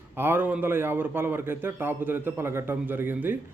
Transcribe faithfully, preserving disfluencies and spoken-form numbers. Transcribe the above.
ఆరు వందల యాభై రూపాయల వరకు అయితే టాప్ ధర అయితే పలకటం జరిగింది.